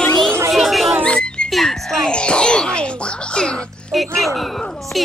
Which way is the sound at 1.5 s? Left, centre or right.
Centre.